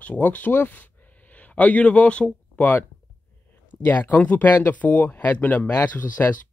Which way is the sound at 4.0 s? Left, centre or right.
Left.